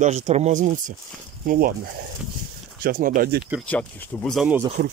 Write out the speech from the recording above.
Даже тормознуться. Ну ладно. Сейчас надо одеть перчатки, чтобы в занозах руки.